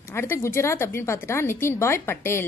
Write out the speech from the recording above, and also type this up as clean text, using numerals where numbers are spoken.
அடுத்து குஜராத் அப்படின்னு பார்த்துட்டா நிதின் பாய் பட்டேல்.